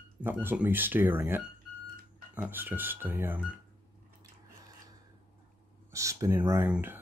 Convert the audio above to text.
That wasn't me steering it. That's just the spinning round.